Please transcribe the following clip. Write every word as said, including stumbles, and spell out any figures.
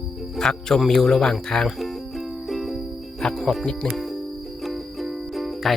พักชมวิวระหว่างทาง พักหอบนิดนึง ใกล้